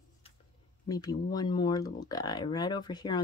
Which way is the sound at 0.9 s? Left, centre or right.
Centre.